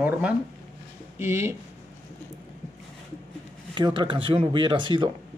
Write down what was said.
Norman. ¿Y qué otra canción hubiera sido?